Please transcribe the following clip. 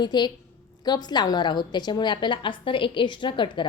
इथे कप्स लावणार आहोत, त्याच्यामुळे आपल्याला अस्तर एक एक्स्ट्रा कट करावं.